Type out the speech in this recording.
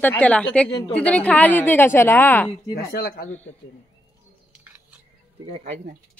त्याला ते तिथे खाज येते कशाला? घशाला खाज उठतात ते. ती काय खायची नाही.